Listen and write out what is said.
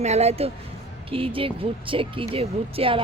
মেলায় তো কী যে ঘুরছে, কী যে ঘুরছে। আর।